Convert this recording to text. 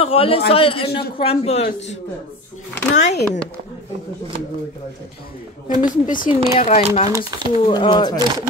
Rolle soll in der crumbled. Nein. I think this will be a really good idea. Wir müssen ein bisschen mehr reinmachen. Das ist zu, das,